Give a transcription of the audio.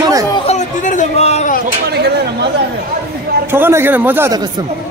छोकना खेले मजा आता कसम।